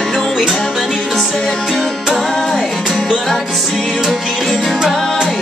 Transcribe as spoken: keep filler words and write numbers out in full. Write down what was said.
No, we haven't even said goodbye, but I can see looking in your eyes.